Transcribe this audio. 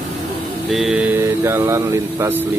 Di Jalan Lintas.